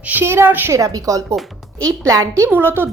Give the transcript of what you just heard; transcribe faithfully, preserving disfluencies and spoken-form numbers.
সেরার সেরা বিকল্প। এই প্ল্যানটি মূলত।